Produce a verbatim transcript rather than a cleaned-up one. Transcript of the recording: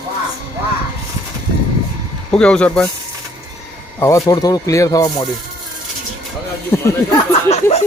શું કેવું સરપંચ, હવે થોડું થોડું ક્લિયર થવા માંડ્યું.